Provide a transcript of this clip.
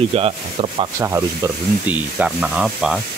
Juga terpaksa harus berhenti. Karena apa?